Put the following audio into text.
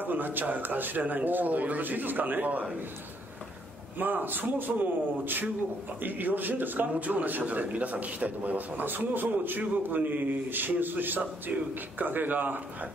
くなっちゃうかもしれないんですけど、よろしいですかね。はい。まあそもそも中国、よろしいんですか。もちろんです。皆さん聞きたいと思いますので。まあ、そもそも中国に進出したっていうきっかけが、